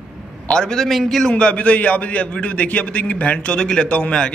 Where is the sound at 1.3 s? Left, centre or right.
Left.